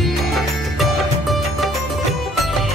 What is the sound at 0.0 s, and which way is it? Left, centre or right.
Music, centre.